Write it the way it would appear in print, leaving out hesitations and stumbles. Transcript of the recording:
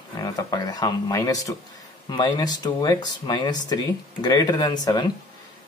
ಏನೋ ತಪ್ಪಾಗಿದೆ. ಹಾಂ, -2, -2x minus 3 greater than 7.